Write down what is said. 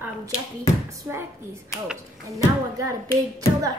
I'm Jeffy, I smack these hoes, and now I got a big toe that.